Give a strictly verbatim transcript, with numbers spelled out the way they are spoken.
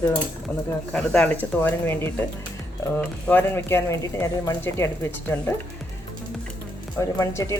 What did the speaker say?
ഒന്ന് കടുതാളിച്ച് തോരൻ വേണ്ടിയിട്ട്, തോരൻ വെക്കാൻ വേണ്ടിയിട്ട് ഞാനൊരു മൺചട്ടി അടുപ്പ് വെച്ചിട്ടുണ്ട്. ഒരു മൺചട്ടിയിൽ.